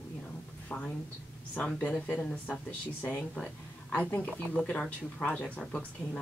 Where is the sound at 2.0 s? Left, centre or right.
Centre.